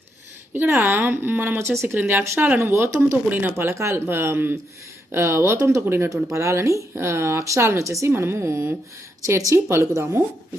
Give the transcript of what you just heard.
ఇక్కడ మనం వచ్చేసి క్రింది అక్షరాలను ఓతంతో కూడిన ఓతంతో కూడినటువంటి పదాలని అక్షరాలను వచ్చేసి మనము చేర్చి పలుకుదాము.